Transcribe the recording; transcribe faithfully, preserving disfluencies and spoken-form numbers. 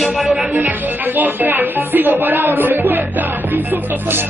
Valor alguna contra contra, sigo parado, no me cuesta. Insultos son la